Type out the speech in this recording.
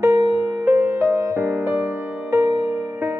(no speech)